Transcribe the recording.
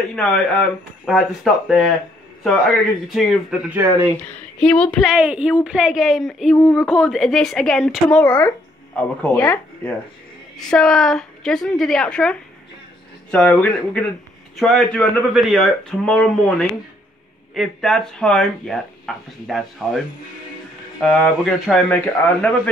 You know, I had to stop there. So I'm gonna continue the journey. He will play a game. He will record this again tomorrow. I'll record it. Yeah. So, Jason, do the outro. So we're gonna try to do another video tomorrow morning. If Dad's home, yeah, obviously Dad's home. We're gonna try and make another video.